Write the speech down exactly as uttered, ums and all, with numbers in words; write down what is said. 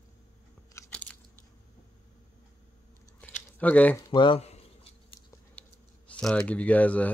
Okay, well, so I give you guys a